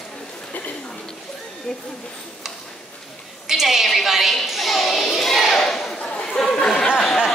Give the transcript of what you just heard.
Good day, everybody.